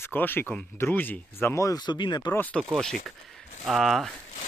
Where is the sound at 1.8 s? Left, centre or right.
Left.